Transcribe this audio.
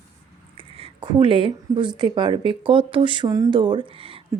খুলে বুঝতে পারবে কত সুন্দর।